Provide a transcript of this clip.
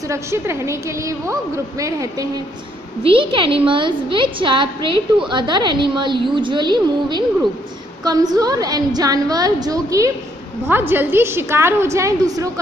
सुरक्षित रहने के लिए वो ग्रुप में रहते हैं। Weak animals which are prey to other animal usually move in group. कमज़ोर जानवर जो कि बहुत जल्दी शिकार हो जाएं दूसरों।